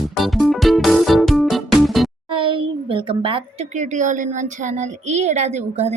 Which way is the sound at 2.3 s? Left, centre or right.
Centre.